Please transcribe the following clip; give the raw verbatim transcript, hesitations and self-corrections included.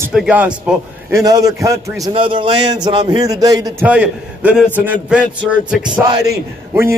The gospel in other countries and other lands, and I'm here today to tell you that it's an adventure. It's exciting when you